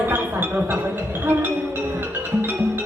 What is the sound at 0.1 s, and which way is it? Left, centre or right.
Music, right.